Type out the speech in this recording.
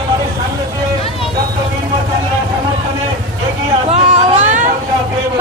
বাবা।